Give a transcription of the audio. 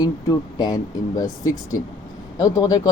Into tan inverse 16। এখন তোমাদের।